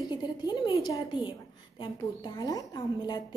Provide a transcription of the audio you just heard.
ගෙදර තියෙන මේ ජාති ඒවා. දැන් පුතාලත් අම්මලත්.